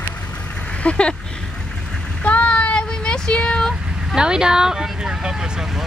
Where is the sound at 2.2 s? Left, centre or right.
Left.